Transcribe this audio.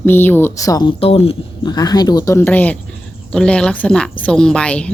มีอยู่2ต้นนะคะ ให้ดูต้นแรก ต้นแรกลักษณะทรงใบ